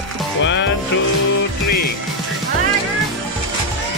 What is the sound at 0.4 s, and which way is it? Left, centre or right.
Music, left.